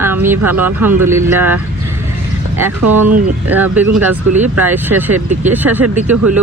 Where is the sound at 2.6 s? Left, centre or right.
Centre.